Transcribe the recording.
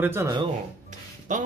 했잖아요.